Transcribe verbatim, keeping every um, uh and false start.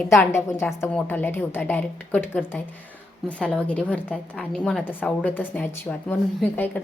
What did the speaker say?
दांड्या पण जास्त मोठाल्या ठेवतात, डायरेक्ट कट करतायत, मसाला वगैरे भरतायत आणि मला तसं आवडतच नाही अजिबात. म्हणून मी काय करते.